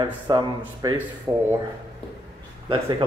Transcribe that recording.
Have some space for, let's take a